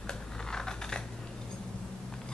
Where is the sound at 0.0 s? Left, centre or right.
Centre.